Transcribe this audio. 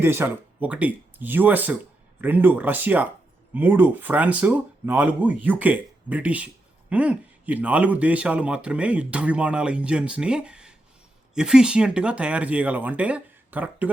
దేశాలు. 1 US, 2 Russia, 3 France, 4 UK British. ఈ 4 దేశాలు మాత్రమే యుద్ధ విమానాల ఇంజన్స్ని ఎఫిషియెంట్గా తయారు చేయగలవు. అంటే కరెక్ట్గా.